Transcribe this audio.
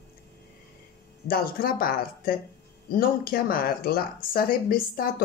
D'altra parte, non chiamarla sarebbe stato